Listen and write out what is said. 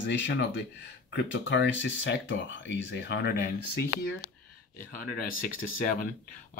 Of the cryptocurrency sector is 100 and see here, 167.